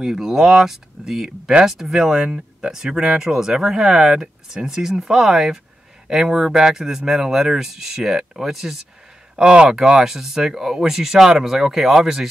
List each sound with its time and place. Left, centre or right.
0.0 s speech: centre
9.4 s speech: right